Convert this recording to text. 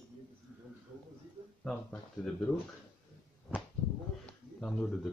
Dan pak je de broek. Dan doe je de